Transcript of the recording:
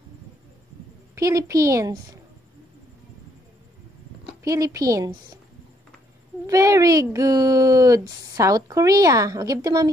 Philippines. Philippines. Very good. South Korea. Oh, give to mommy.